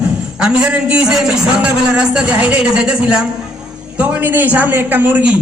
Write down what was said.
আমি জানেন কি হয়েছে, আমি সন্ধ্যাবেলা রাস্তা দিয়ে হাইটে হাইটে যাইতেছিলাম, তখনই দেখি সামনে একটা মুরগি।